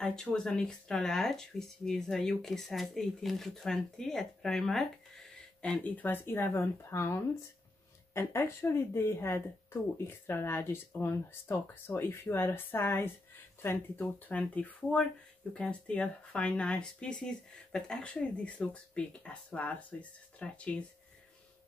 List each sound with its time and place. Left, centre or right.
0.0 s speech: centre
5.6 s speech: left